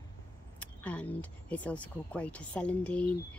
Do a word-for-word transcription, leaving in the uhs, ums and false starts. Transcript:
And it's also called Greater Celandine.